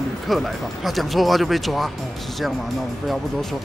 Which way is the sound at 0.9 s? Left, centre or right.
Centre.